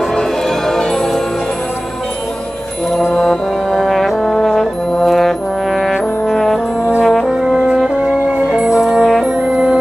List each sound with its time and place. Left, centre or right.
3.2 s brass instrument: centre
7.2 s brass instrument: centre
7.7 s music: centre
8.5 s brass instrument: centre